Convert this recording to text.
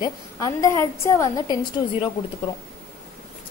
அந்த ஹெச்சை வந்து tends to zero கொடுத்துக்கிறோம்.